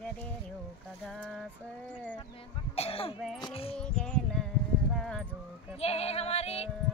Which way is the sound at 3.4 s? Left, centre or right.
Left.